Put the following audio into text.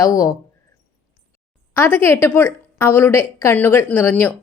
അത് കേട്ടപ്പോൾ അവളുടെ കണ്ണുകൾ നിറഞ്ഞു.